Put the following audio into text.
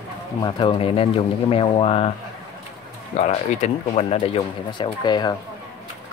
Nhưng mà thường thì nên dùng những cái mail gọi là uy tín của mình để dùng thì nó sẽ ok hơn.